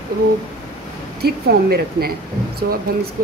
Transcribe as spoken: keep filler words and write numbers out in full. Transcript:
वो thick form में रखना है। सो अब हम इसको।